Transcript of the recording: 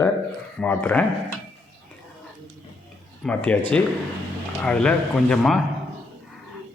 மாற்றுறேன். மாற்றியாச்சு. அதில் கொஞ்சமாக.